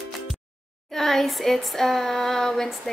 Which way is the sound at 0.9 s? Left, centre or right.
Centre.